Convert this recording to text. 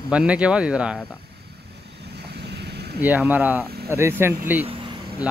बनने के बाद इधर आया था। ये हमारा रिसेंटली।